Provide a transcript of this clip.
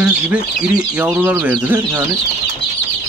Gördüğünüz gibi iri yavrular verdiler. Yani.